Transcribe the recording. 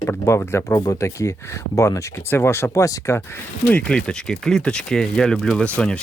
Придбав для проби такі баночки. Це ваша пасіка. Ну і кліточки. Кліточки, я люблю лисонівські.